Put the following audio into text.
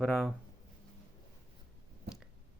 Dobra.